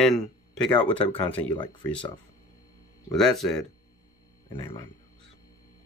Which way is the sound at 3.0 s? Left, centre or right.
Centre.